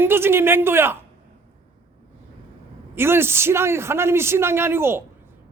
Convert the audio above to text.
맹도 중에 맹도야. 이건 신앙이, 하나님의 신앙이 아니고.